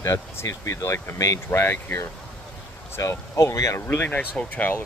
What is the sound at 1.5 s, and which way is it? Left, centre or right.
Speech, left.